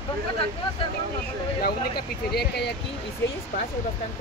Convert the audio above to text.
La única pizzería que hay aquí, y si hay espacio, hay bastante.